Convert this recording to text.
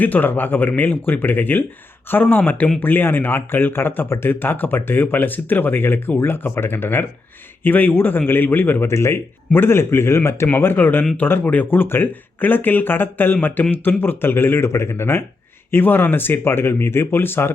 இது தொடர்பாக அவர் மேலும் குறிப்பிடுகையில், கருணா மற்றும் பிள்ளையானின் ஆட்கள் கடத்தப்பட்டு தாக்கப்பட்டு பல சித்திரவதைகளுக்கு உள்ளாக்கப்படுகின்றனர். இவை ஊடகங்களில் வெளிவருவதில்லை. விடுதலை புலிகள் மற்றும் அவர்களுடன் தொடர்புடைய குழுக்கள் கிழக்கில் கடத்தல் மற்றும் துன்புறுத்தல்களில் ஈடுபடுகின்றன. இவ்வாறான செயற்பாடுகள் மீது போலீசார்